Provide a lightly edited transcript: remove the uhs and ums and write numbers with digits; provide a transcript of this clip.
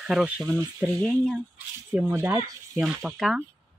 Хорошего настроения, всем удачи, всем пока.